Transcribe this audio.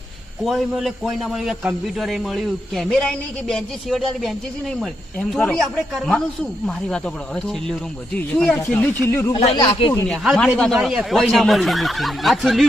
કોઈ મળે, કોઈ ના મળ્યું. કમ્પ્યુટર એ મળ્યું, કેમેરા નહીં કે બેન્ચીસ, છેવટે બેન્ચીસ નહીં મળે. એમ કરો. ચોરી આપણે કરવાનું શું? મારી વાત સાંભળો. હવે છેલ્લું રૂમ બધું. શું યાર, છેલ્લું છેલ્લું રૂમ એટલે આખું નિહાળ ફેરી મારી વાત મારી, કોઈ ના મળ્યું. છેલ્લું, છેલ્લું. આ છેલ્લું.